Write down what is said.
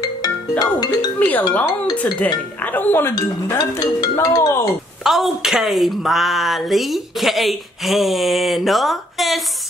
No, leave me alone today. I don't want to do nothing. No. Okay, Molly. Okay, Hannah. Yes.